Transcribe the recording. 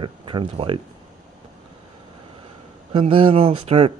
It turns white. And then I'll start